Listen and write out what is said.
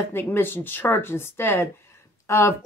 Ethnic Mission Church instead of